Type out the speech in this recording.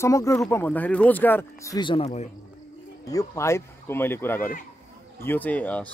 समग्र रूपमा भन्दाखेरि रोजगार सृजना भयो। यो पाइपको मैले कुरा गरेँ, यो चाहिँ।